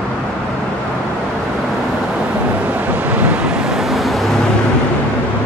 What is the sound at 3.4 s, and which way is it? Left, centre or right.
Vehicle, centre.